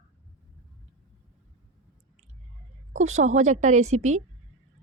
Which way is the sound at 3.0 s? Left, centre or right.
Right.